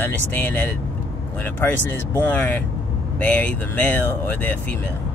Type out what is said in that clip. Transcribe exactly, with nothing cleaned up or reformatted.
Understand that when a person is born, they are either male or they're female.